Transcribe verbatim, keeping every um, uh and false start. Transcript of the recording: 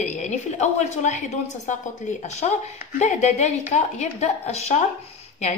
يعني في الأول تلاحظون تساقط للشعر، بعد ذلك يبدأ الشعر يعني.